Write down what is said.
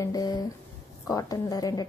ரெண்டு காட்டனில் ரெண்டு.